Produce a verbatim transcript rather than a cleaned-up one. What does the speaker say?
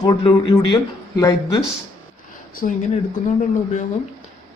U D L like this. So ഇങ്ങനെ എടുക്കുന്നതുകൊണ്ടുള്ള ഉപയോഗം.